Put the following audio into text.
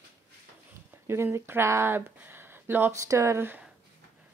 You can see crab, lobster.